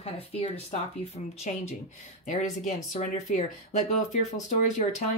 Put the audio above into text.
Kind of fear to stop you from changing. There it is again. Surrender fear. Let go of fearful stories you are telling.